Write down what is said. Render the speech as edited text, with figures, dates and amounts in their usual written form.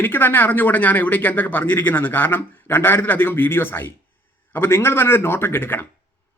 എനിക്ക് തന്നെ അറിഞ്ഞുകൂടെ ഞാൻ എവിടേക്ക് എന്തൊക്കെ പറഞ്ഞിരിക്കുന്നതെന്ന്. കാരണം 2000-ലധികം വീഡിയോസായി. അപ്പോൾ നിങ്ങൾ തന്നെ ഒരു നോട്ടൊക്കെ എടുക്കണം.